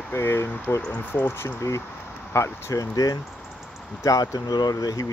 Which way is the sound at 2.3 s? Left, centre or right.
Left.